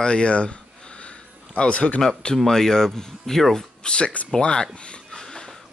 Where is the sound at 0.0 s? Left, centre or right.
Left.